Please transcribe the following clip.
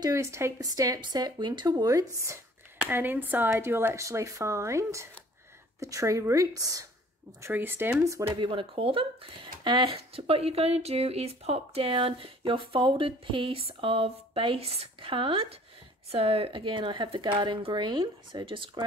Do is take the stamp set Winterwoods, and inside you'll actually find the tree roots, tree stems, whatever you want to call them. And what you're going to do is pop down your folded piece of base card. So again, I have the garden green, so just grab